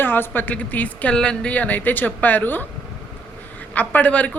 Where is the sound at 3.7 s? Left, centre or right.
Left.